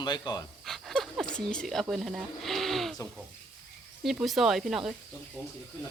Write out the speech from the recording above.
ไว้ก่อน สีเสือเพิ่นหั้นนะ ทรงผม มีผู้ซอยพี่น้องเอ้ย ทรงผมคือขึ้น